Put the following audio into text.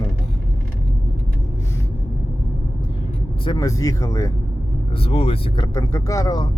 Це ми з'їхали з вулиці Карпенка-Карого.